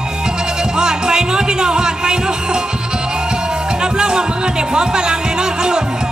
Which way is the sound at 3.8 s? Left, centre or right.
Centre.